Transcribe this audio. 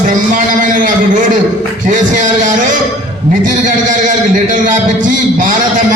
బ్రహ్మాండమైన రోడ్డు కేసీఆర్ గారు నితిన్ గడ్కరీ గారికి లెటర్ రాపిచ్చి భారత.